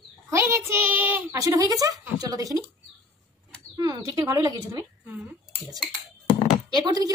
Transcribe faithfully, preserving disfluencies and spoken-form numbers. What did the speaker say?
হয়ে গেছে। আইশ্যাডো হয়ে গেছে, চলো দেখিনি। হুম, ঠিকঠাক ভালোই লাগিয়েছো তুমি। হুম। ঠিক আছে, এরপর তুমি কি?